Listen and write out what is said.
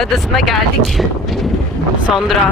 Adasına geldik. Son durağı.